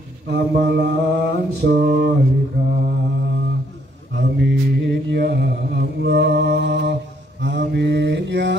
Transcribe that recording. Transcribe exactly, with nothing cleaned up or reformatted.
Amalan sholihah. Amin ya Allah, amin ya.